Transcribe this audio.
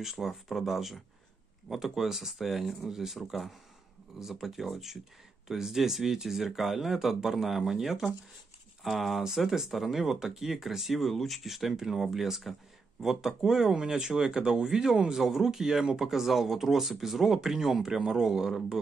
Вышла в продаже. Вот такое состояние. Ну, здесь рука запотела чуть-чуть. То есть здесь, видите, зеркальная, это отборная монета. А с этой стороны вот такие красивые лучики штемпельного блеска. Вот такое у меня человек, когда увидел, он взял в руки, я ему показал вот россыпь из ролла, при нем прямо ролл был.